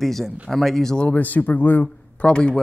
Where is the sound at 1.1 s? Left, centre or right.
Left.